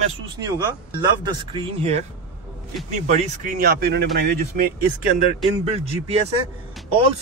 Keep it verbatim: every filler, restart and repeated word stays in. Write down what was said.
महसूस नहीं होगा। Love the screen here, इतनी बड़ी स्क्रीन यहाँ पे इन्होंने बनाई हुई है जिसमें इसके अंदर inbuilt G P S है। ऑल।